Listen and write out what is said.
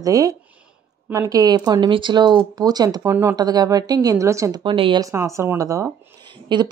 మనకి పండుమిర్చిలో ఉప్పు చింతపండు ఉంటుంది కాబట్టి ఇంక ఇందులో చింతపండు వేయాల్సిన అవసరం ఉండదు. ఇది.